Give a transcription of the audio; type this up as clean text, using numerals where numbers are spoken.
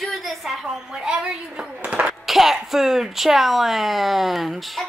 Do this at home, whatever you do. Cat food challenge.